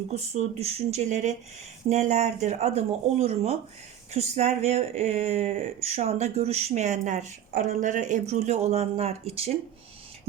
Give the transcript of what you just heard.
Duygusu, düşünceleri nelerdir, adımı olur mu? Küsler ve şu anda görüşmeyenler, araları ebruli olanlar için.